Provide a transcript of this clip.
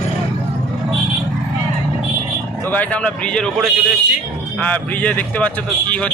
তো গাইস, আমরা ব্রিজের উপরে চলে এসেছি, আর ব্রিজে দেখতে পাচ্ছ তো কী হচ্ছে।